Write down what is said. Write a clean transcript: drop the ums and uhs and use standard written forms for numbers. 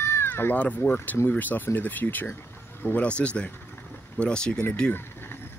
A lot of work to move yourself into the future. But what else is there? What else are you going to do?